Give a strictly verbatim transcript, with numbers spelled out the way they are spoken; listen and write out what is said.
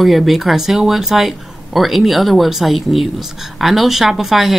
Or your Big Cartel website, or any other website you can use. I know Shopify has.